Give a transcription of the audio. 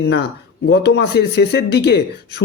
না। গত মাসের শেষের দিকে।